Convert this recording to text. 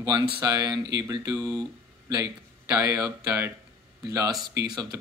Once I am able to like tie up that last piece of the